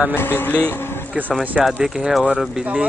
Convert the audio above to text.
में बिजली की समस्या अधिक है और बिजली।